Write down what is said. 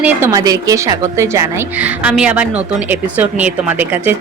তোমাদেরকে স্বাগত জানাই। আমি আবার নতুন এপিসোড নিয়ে তোমাদের কাছে।